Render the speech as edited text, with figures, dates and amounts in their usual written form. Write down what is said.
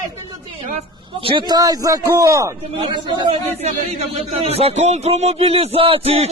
Читай закон! Закон про мобілізацію.